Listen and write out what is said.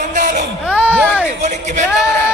வந்தாலும் ஓங்கி ஒலிக்குமே தவிர.